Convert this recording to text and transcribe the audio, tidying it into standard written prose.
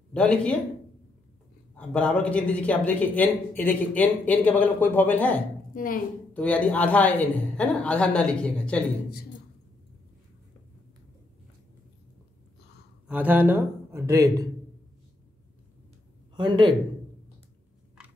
ड लिखिए। अब बराबर के चिन्ह दीजिए। अब देखिए एन, ये देखिए एन, एन के बगल में कोई वॉवेल है नहीं, तो यदि आधा एन है ना, आधा न लिखिएगा। चलिए आधा न, 100, 100।